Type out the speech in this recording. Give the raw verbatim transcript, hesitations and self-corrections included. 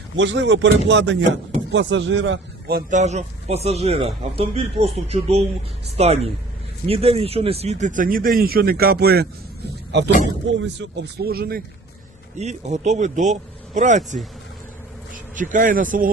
Можливе переобладнання в пасажира, вантажу пасажира. Автомобіль просто в чудовому стані. Ніде нічого не світиться, ніде нічого не капає. Автомобіль повністю обслужений і готовий до праці. Чекає на свого.